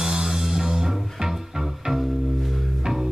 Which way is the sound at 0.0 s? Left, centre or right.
Centre.